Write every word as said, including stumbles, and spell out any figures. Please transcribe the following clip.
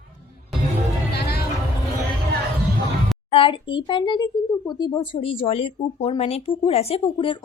আর এই প্যান্ডেলটা কিন্তু প্রতি বছরই জলের উপর, মানে পুকুর আছে, পুকুরের।